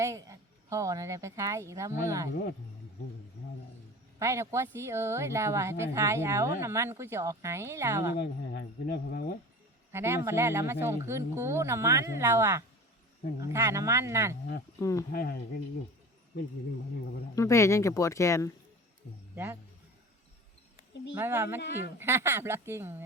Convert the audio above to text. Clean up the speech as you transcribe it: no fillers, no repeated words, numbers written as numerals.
พ่อน่ะได้ไปขายอีกแล้วเมื่อย ไปนะกว่าสีเอ้ยเราว่าให้ไปขายเอาน้ำมันกูจะออกให้เราอะ คะแนนมาแล้วแล้วมาส่งคืนกูน้ำมันเราอ่ะ ค่าน้ำมันนั่น อืม ให้กันอยู่เป็นกี่หนึ่งบาทหนึ่งก็บ่ได้ มันไปเห็นยังจะปวดแขน จัก มันว่ามันหิวน้ำแล้วกิ่ง